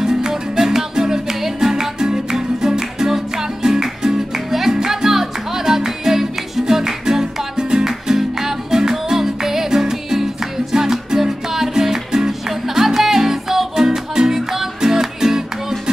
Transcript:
মরবে না মরবে না রাতে মন্ত্র ভালো জানি, দু একখানা ঝাড়া দিয়ে বিষ করিব পানি। এমন অঙ্গের বিষ ছাড়িতে পারে, সোনারে যৌবন খানি দান করিব।